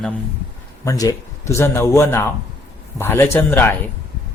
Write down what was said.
म्हणजे तुझं नववं नाव भालचंद्र आहे.